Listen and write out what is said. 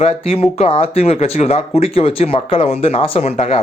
திமுக அதிமுக கட்சிகள் தான் குடிக்க வச்சு மக்களை வந்து நாசம் பண்ணிட்டாங்க.